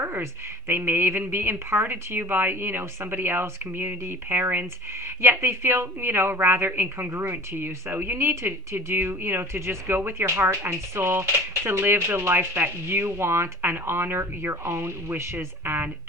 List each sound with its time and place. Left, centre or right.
0.0 s a woman's voice: right